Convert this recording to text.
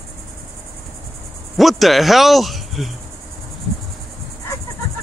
What the hell?